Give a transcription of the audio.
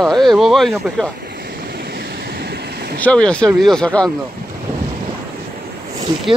Vos vas y no pescás. Y ya voy a hacer video sacando. Si quieren.